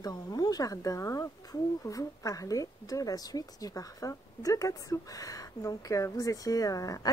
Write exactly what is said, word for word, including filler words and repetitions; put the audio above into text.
Dans mon jardin pour vous parler de la suite du parfum de Katsu. Donc euh, vous étiez euh,